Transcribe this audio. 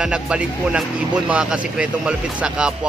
Nagbalik po ng ibon mga kasikretong malupit sa kapwa.